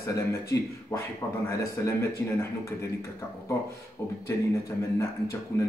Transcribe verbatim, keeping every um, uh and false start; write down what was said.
سلامته وحفاظا على سلامتنا نحن كذلك كأطر. وبالتالي نتمنى أن تكون.